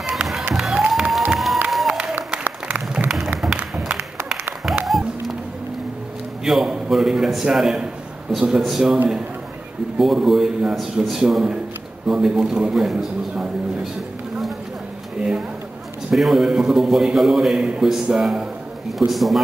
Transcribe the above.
Io voglio ringraziare l'associazione Il Borgo e l'associazione Donne contro la Guerra, se non sbaglio, così. E speriamo di aver portato un po' di calore in questo.